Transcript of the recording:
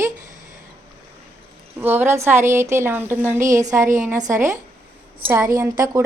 Overall sari అయితే ఇలా ఉంటుందండి. ఏ శారీ అయినా సరే శారీ అంతా కూడా.